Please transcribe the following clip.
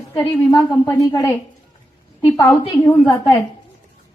शेतकरी विमा कंपनीकडे ती पावती घेऊन जात आहेत.